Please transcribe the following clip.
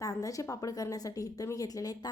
तांदळाचे पापड करण्यासाठी इथं मी घेतलेले.